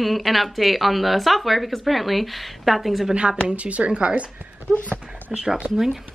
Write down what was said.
An update on the software because apparently bad things have been happening to certain cars. Oops, I just dropped something.